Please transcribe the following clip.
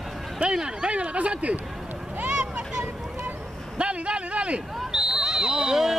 Venga, venga, la pasaste. Dale, dale, dale. No.